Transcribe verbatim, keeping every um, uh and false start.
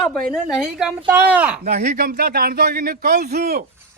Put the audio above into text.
ભાઈને નહીં ગમતા. નહીં ગમતા તાણ તો એને કહું છું.